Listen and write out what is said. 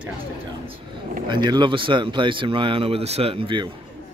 Fantastic towns. And you love a certain place in Riana with a certain view.